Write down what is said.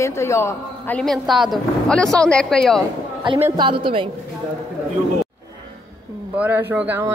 Aí, ó, alimentado. Olha só o Neco aí, ó. Alimentado também. Bora jogar uma.